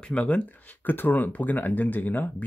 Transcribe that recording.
피막은 겉으로는 보기는 안정적이나.